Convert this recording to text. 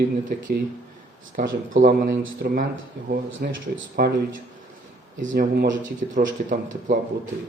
Такий, скажімо, поламаний інструмент, його знищують, спалюють, і з нього може тільки трошки там тепла бути.